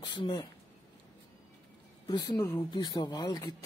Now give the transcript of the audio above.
में प्रश्न रूपी सवाल की।